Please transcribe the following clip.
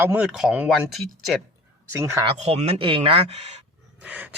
ามืดของวันที่ 7 สิงหาคมนั่นเองนะ